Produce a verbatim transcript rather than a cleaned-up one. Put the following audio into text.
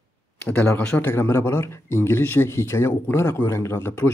Değerli arkadaşlar, tekrar merhabalar. İngilizce Hikaye Okunarak Öğrenilir adlı proje.